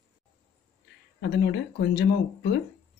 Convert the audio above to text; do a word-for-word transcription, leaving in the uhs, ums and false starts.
அதனோட கொஞ்சமாக உப்பு.